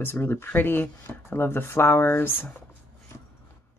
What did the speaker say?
Was really pretty. I love the flowers.